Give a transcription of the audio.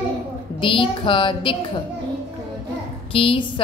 दी ख दिख, की।